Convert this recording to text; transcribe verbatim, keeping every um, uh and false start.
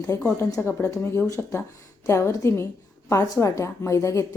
कोणताही कॉटनचा कपडा तुम्ही घेऊ शकता. त्यावरती मी पाच वाट्या मैदा घेते.